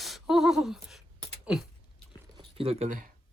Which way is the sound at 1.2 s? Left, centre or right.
Centre.